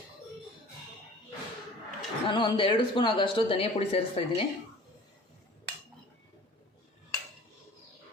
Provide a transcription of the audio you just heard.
ನಾನು ಒಂದು 2 ಸ್ಪೂನ್ ಆಗೋಷ್ಟು ಧನಿಯಾ ಪುಡಿ ಸೇರಿಸ್ತಾ ಇದ್ದೀನಿ.